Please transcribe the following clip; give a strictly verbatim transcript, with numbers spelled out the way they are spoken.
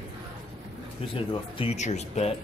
Who's gonna do a futures bet?